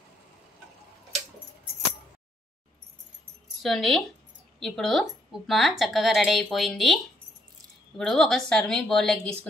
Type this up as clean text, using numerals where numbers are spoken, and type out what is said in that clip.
చూడండి, ఇప్పుడు ఉప్మా చక్కగా రెడీ అయిపోయింది. ఇప్పుడు ఒక సర్మి బౌల్లోకి తీసుకుందాం.